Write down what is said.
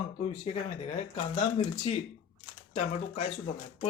तो विषय काय माहिती आहे काय, कांदा, मिरची, टोमॅटो काय सुद्धा नाही. पण.